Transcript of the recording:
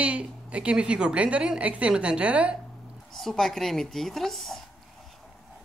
E kemi fikur blenderin, e kthejmë në tenxhere. Supa e kremit të hithrës.